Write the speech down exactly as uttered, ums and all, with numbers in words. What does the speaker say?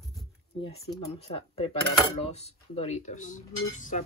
Y así vamos a preparar los Doritos. Vamos a